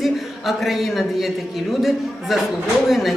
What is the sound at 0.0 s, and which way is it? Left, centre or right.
A man's voice, centre.